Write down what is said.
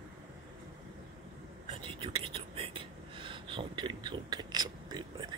How did you get so big? How did you get so big, my